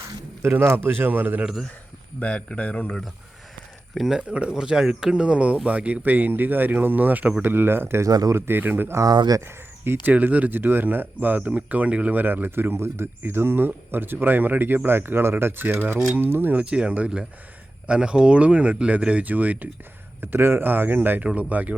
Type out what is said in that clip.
ഒരു 40 ശതമാനത്തിനടുത്ത് ബാക്ക് ടയറുണ്ട് കേട്ടോ. പിന്നെ ഇവിടെ കുറച്ച് അഴുക്കുണ്ടെന്നുള്ളത്, ബാക്കി പെയിൻറ്റ് കാര്യങ്ങളൊന്നും നഷ്ടപ്പെട്ടിട്ടില്ല. അത്യാവശ്യം നല്ല വൃത്തിയായിട്ടുണ്ട്. ആകെ ഈ ചെളി തെറിച്ചിട്ട് വരുന്ന ഭാഗത്ത് മിക്ക വണ്ടികളിലും വരാറില്ലേ തുരുമ്പ്. ഇതൊന്ന് കുറച്ച് പ്രൈമർ അടിക്കുക, black colour touch ചെയ്യുക, വേറെ ഒന്നും നിങ്ങൾ ചെയ്യേണ്ടതില്ല. കാരണം ഹോള് വീണിട്ടില്ല, ദ്രവിച്ച് പോയിട്ട് എത്ര ആകെ ഉണ്ടായിട്ടുള്ളൂ. ബാക്കി.